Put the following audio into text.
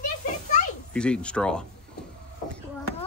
He's eating straw.